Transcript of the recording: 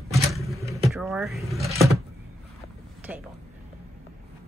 Drawer. Table.